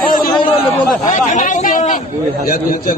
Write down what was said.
या तुमच्या.